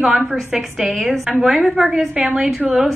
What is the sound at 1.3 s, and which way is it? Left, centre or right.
A woman's voice, centre.